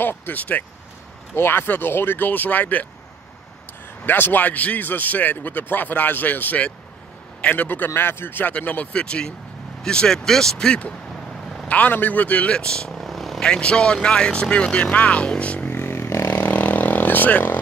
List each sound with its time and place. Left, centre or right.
0.0 s speech: left
0.4 s a man's voice: left
1.3 s a man's voice: left
4.0 s a man's voice: left
7.9 s a man's voice: left; by 10.7 s centre
10.7 s speech: left
11.6 s a man's voice: left
12.5 s speech: centre
12.9 s vehicle: centre
13.4 s speech: centre
15.7 s a sound: left
16.1 s vehicle: left
16.3 s vehicle: left